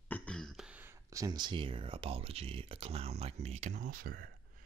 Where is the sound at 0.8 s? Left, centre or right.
Right.